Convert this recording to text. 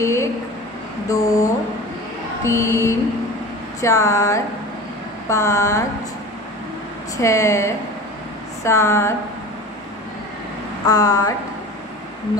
1 2 3 4 5 6 7 8।